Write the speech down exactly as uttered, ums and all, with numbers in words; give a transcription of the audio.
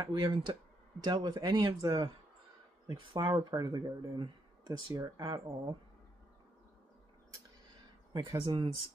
We haven't dealt with any of the like flower part of the garden this year at all. My cousins